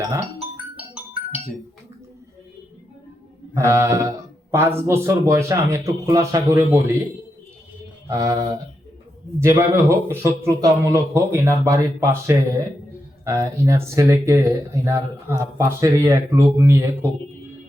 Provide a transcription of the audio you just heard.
না? জি। 5 বছর বয়সে আমি একটু খোলাসা করে বলি, যেভাবে হোক শত্রুতামূলক হোক, ইনার বাড়ির পাশে ইনার ছেলেকে ইনার পাশেরই এক লোক নিয়ে খুব